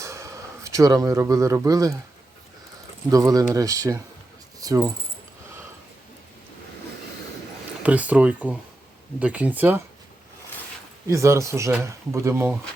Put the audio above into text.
Вчора ми робили, робили, довели нарешті цю пристройку до кінця. І зараз вже будемо.